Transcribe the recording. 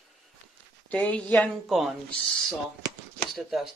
Teidän kanssa. Pistetään.